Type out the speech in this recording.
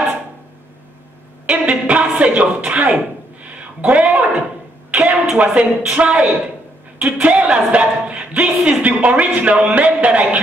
In the passage of time, God came to us and tried to tell us that this is the original man that I